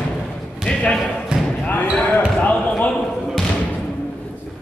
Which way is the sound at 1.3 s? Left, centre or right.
Centre.